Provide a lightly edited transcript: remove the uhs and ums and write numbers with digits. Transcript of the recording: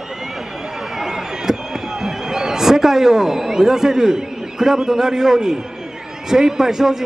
世界を目指せるクラブとなるように精一杯精進。